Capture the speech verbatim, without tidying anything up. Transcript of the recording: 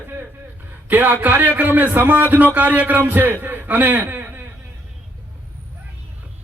કે આ કાર્યક્રમ એ સમાજનો કાર્યક્રમ છે અને.